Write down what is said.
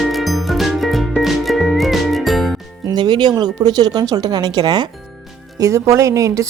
இந்த வீடியோ உங்களுக்கு பிடிச்சிருக்குன்னு சொல்லிட்டு நினைக்கிறேன். இது போல் இன்னும்.